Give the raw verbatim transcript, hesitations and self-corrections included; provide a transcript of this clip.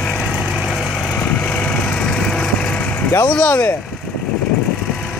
Yavuz abi.